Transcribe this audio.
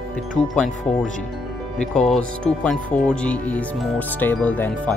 the 2.4G, because 2.4G is more stable than